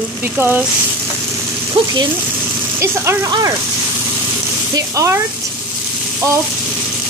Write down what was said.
Because cooking is an art. The art of